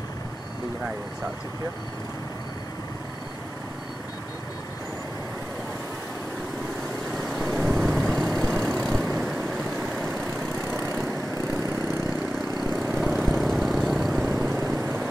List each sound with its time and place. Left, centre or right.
7.2 s vehicle: centre
9.1 s vehicle: centre
10.7 s vehicle: right
11.7 s vehicle: centre
12.9 s vehicle: centre